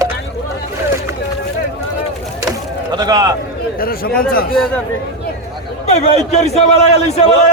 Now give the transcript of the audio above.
কত? 1350।